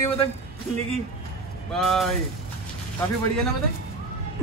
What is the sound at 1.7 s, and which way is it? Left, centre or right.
Speech, centre.